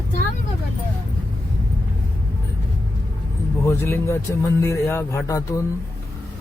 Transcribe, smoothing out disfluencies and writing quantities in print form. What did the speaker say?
भोजलिंगाचे मंदिर या घाटातून.